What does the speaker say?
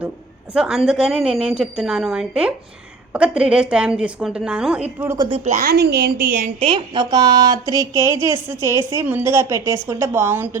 So అందుకని నేనేం చెప్తున్నాను అంటే ఒక 3 డేస్ టైం తీసుకుంటున్నాను. ఇప్పుడు కొద్దిగా ప్లానింగ్ ఏంటి అంటే ఒక 3 kgs చేసి ముందుగా పెట్టేసుకుంటే బాగుంటుంది.